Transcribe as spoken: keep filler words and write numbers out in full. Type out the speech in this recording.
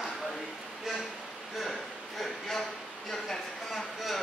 On, buddy. Heel. Good. Good. Heel. Heel, Kenta. Come on. Good.